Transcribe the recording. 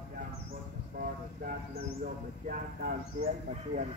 ពុទ្ធបរិស័ទនិងលោកម្ចាស់ដើមទានប្រទាន។